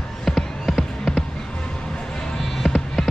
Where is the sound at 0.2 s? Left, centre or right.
Centre.